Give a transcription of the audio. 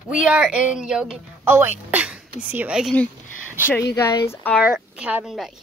We are in Yogi. Oh wait, let me see if I can show you guys our cabin back here.